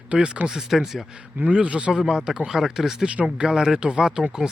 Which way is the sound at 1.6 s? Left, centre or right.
Right.